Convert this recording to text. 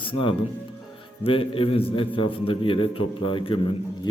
Alın ve evinizin etrafında bir yere toprağa gömün.